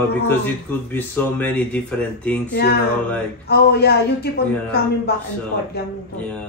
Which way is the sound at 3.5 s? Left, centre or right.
Left.